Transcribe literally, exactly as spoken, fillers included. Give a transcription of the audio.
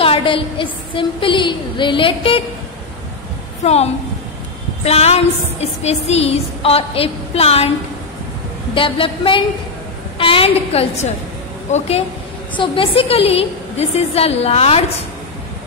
Cardell is simply related from plants species or a plant development and culture. Okay, so basically this is a large.